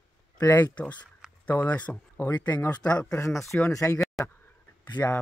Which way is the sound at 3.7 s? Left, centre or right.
Left.